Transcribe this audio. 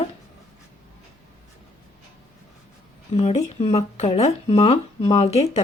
ನೋಡಿ, ಮಕ್ಕಳ, ಮಗೆ.